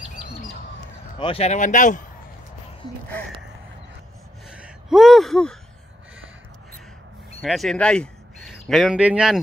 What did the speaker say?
Oh, siya naman daw. Dito. Woo! Kaya si Inday. Gayon din yan.